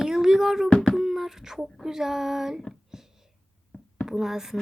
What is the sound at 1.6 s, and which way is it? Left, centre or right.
Speech, centre.